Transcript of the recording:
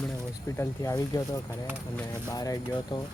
હમણાં હોસ્પિટલથી આવી ગયો હતો ઘરે અને બહાર ગયો હતો.